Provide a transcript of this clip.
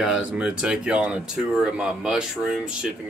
Guys, I'm going to take you on a tour of my mushroom shipping